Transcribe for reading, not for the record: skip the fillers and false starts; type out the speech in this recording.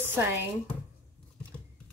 Same.